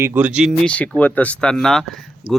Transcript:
गुरुजींनी शिकवत असताना.